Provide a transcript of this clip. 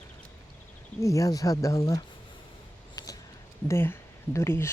І я згадала, де доріжка.